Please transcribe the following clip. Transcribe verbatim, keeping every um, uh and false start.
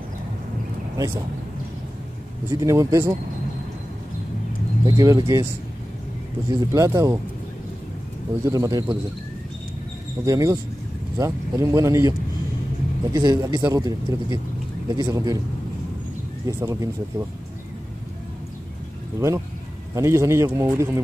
Ahí está. Pues sí tiene buen peso. Hay que ver de qué es. Pues si es de plata o, o de qué otro material puede ser. Ok, amigos. Pues ah, salió un buen anillo. De aquí, se, aquí está roto, miren. Creo que aquí, de aquí se rompió, miren. Aquí está rompiéndose aquí abajo. Pues bueno, anillo es anillo, como dijo mi